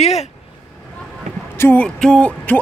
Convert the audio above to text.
To